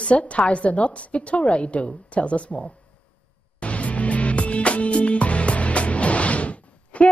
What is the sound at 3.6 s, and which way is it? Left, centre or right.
Music, left.